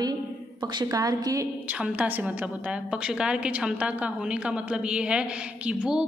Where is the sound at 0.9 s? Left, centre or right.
Right.